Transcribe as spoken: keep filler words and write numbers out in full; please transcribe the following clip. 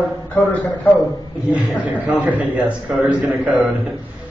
Coder's gonna code. Yeah, coder, yes, coder's gonna code.